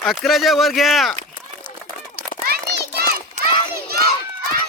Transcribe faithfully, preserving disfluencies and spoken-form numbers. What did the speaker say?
अकराच्या वर घ्या.